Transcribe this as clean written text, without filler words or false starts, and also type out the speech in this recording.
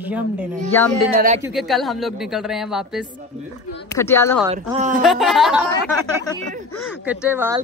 यम dinner. यम dinner है क्योंकि कल हम लोग निकल रहे हैं वापस खटिया लाहौर। खट्टेवाल।